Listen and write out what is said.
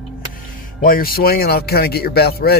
While you're swinging, I'll kind of get your bath ready.